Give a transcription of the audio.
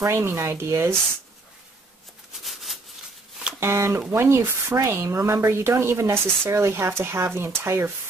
Framing ideas. And when you frame, remember you don't even necessarily have to have the entire